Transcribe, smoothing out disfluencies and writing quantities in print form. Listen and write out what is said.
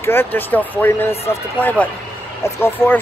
Good. There's still 40 minutes left to play, but let's go forward.